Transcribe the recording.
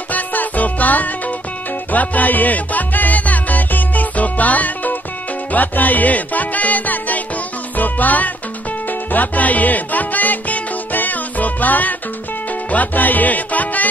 Sopa. Bwaka ye. Sopa. Bwaka ye. Sopa. Bwaka ye. Sopa. Bwaka ye.